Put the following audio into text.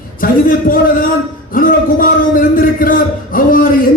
சஜிதை போலதான் அனுரகுமாரவும் இருந்திருக்கிறார். அவ்வாறு.